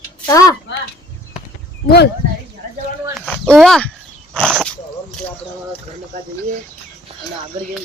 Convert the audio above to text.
હા, બોલ. ઓવા. તો હવે મિત્રો, આપણે ઘર મકા જઈએ અને આગળ જઈને.